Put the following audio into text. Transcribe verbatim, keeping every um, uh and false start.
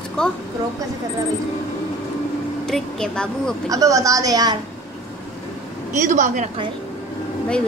इसको क्रॉप कैसे कर रहा है भाई? ट्रिक के बाबू अपनी। अबे बता दे यार, ये दबा के रखा है। भाई।